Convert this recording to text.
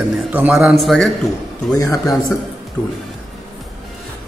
करने हैं। तो हमारा आंसर आ गया 2, तो वही यहाँ पे आंसर 2 लिखना है।